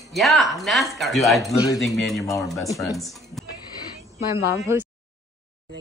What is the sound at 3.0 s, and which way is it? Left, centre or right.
Speech, centre.